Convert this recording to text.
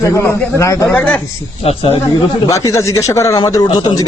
রায় দিছি। আচ্ছা, বাকি যা জিজ্ঞাসা করার আমাদের ঊর্ধ্বতন।